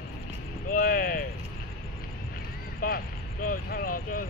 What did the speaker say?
对，很棒，最后一趟了，最后。